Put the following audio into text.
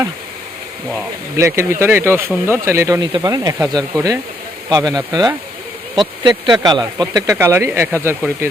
Wow, ব্ল্যাকের ভিতরে এটাও সুন্দর, চাইলে এটাও নিতে পারেন। 1000 করে পাবেন আপনারা। প্রত্যেকটা কালারই 1000 করে পেয়ে।